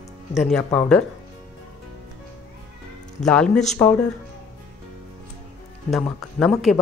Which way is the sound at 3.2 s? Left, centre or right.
Centre.